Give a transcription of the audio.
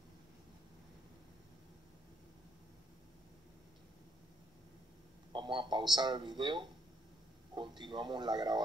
Vamos a pausar el video. Continuamos la grabación.